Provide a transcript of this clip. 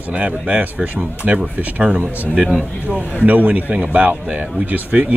Was an avid bass fisherman, never fished tournaments and didn't know anything about that. We just,